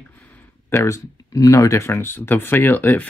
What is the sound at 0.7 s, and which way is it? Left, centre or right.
Speech, left.